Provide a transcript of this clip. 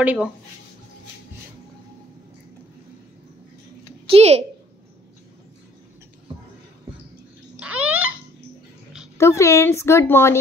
ପଡ଼ିବ। କିଏ? ତ friends, good morning.